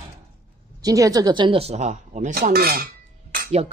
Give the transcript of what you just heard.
今天这个蒸的时候，我们上面要。